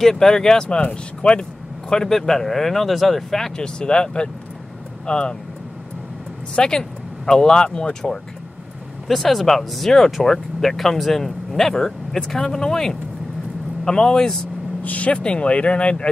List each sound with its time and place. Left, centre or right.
0.0 s speech: centre
1.9 s speech: centre
6.5 s speech: centre
9.0 s speech: centre
14.8 s speech: left